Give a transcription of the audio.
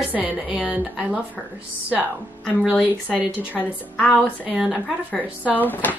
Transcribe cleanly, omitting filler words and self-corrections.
And I love her. So I'm really excited to try this out and I'm proud of her. So